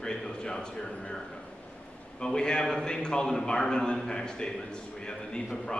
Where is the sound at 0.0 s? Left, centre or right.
Centre.